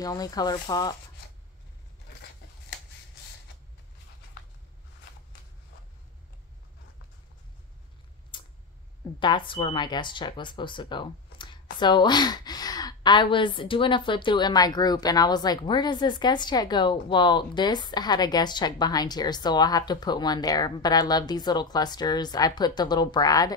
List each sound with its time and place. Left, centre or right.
0.0 s a woman's voice: centre
8.3 s tick-tock: left
9.2 s a woman's voice: left